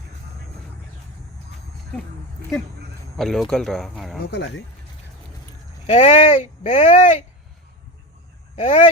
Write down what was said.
Local రా. Local అది. ఏయ్ బే ఏయ్.